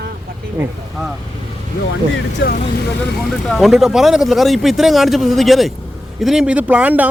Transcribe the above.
ഇത് വണ്ടി ഇടിച്ചാണോ ഇനി വല്ലതും കൊണ്ടിട്ടാണോ? കൊണ്ടിട്ടോ പറയാനൊക്കത്തില്ല. കാരണം ഇപ്പോൾ ഇത്രയും കാണിച്ചപ്പോൾ സ്ഥിതിക്ക് അതെ ഇതിനെയും ഇത് പ്ലാൻഡ്.